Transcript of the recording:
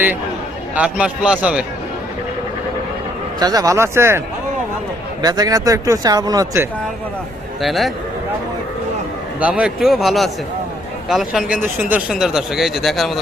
8 মাস plus হবে। চাচা ভালো আছেন? বেচা কিনা তো একটু চার মনে হচ্ছে, তাই না? দামও একটু ভালো আছে। কালেকশন কিন্তু সুন্দর সুন্দর দর্শক, এই যে দেখার মতো।